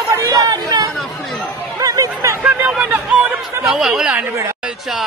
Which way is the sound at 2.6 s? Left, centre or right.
Centre.